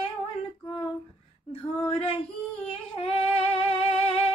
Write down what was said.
उनको धो रही है।